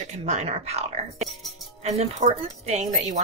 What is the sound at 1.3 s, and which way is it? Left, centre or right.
Speech, centre.